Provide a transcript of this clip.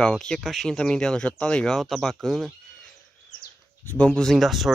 Aqui a caixinha também dela já tá legal, tá bacana. Os bambuzinhos da sorte.